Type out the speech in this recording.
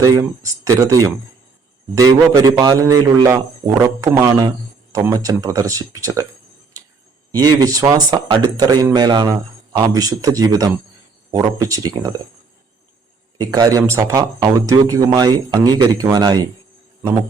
സ്ഥിരതയും ദൈവപരിപാലനയിലുള്ള ഉറപ്പുമാണ് തൊമ്മച്ചൻ പ്രദർശിപ്പിച്ചത്. ഈ വിശ്വാസ അടിത്തറയിന്മേലാണ് ആ വിശുദ്ധ ജീവിതം ഉറപ്പിച്ചിരിക്കുന്നത്. ഇക്കാര്യം സഭ ഔദ്യോഗികമായി അംഗീകരിക്കുവാനായി നമുക്ക്.